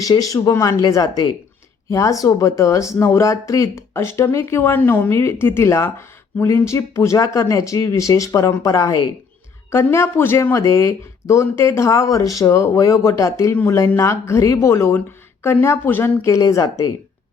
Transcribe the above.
विशेष शुभ मानले जाते. ह्यासोबतच नवरात्रीत अष्टमी किंवा नवमी तिथीला मुलींची पूजा करण्याची विशेष परंपरा आहे. कन्यापूजेमध्ये 2 ते 10 वर्ष वयोगटातील मुलांना घरी बोलवून कन्यापूजन केले जाते.